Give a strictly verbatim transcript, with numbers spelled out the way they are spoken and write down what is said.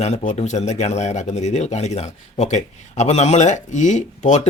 Pot mix എന്തൊക്കെയാണ് തയ്യാറാക്കുന്ന രീതികൾ കാണിക്കുന്നതാണ്. ഓക്കെ, അപ്പോൾ നമ്മൾ ഈ പോട്ട്.